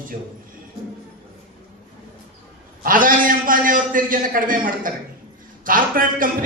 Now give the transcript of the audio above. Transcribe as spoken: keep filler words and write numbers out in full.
ಅದಾನಿ, ಅಂಬಾನಿ ಅವ್ರ ತೆರಿಗೆಯನ್ನು ಕಡಿಮೆ ಮಾಡ್ತಾರೆ. Corporate company.